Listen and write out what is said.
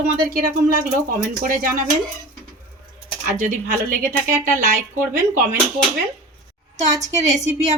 তোমাদের কীরকম লাগলো কমেন্ট করে জানাবেন, আর যদি ভালো লেগে থাকে একটা লাইক করবেন, কমেন্ট করবেন। তো আজকের রেসিপি।